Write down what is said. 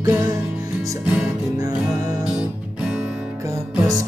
Sa atin ang Kapaskuhan.